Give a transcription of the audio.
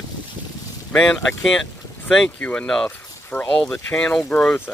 Man, I can't thank you enough for all the channel growth.